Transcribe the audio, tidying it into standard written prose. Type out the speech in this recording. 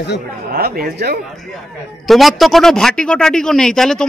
তোমার তো কোনো ভাটিগো টাটিগো নেই, তাহলে।